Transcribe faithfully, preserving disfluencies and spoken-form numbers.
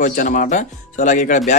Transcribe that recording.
అనమాట. సో అలాగే ఇక్కడ బ్యాక్.